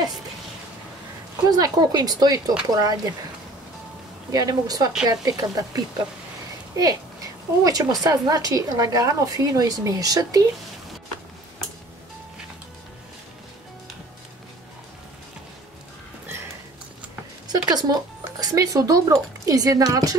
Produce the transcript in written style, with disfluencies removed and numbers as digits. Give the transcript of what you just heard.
Jeste. Ko zna koliko im stoji to poradnja. Ja ne mogu svaki artikal da pipam. E, ovo ćemo sad, znači, lagano, fino izmešati. Sad kad smo smesu dobro izjednačili,